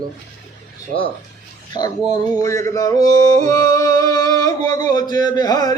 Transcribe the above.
ઠાકોરું એક દાડો ગોગો છે બિહારી.